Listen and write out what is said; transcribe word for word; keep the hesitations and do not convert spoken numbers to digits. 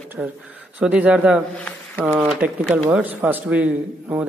So these are the uh, technical words. First we know.